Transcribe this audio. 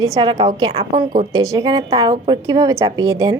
ছাড়া কাউকে আপন করতে, সেখানে তার উপর কিভাবে চাপিয়ে দেন?